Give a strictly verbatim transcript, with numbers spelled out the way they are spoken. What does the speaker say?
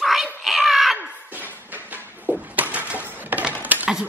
Scheiß Ernst! Also